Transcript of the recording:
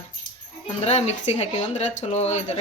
ಅಂದ್ರೆ ಮಿಕ್ಸಿಗೆ ಹಾಕಿವಂದ್ರೆ ಚಲೋ ಇದು.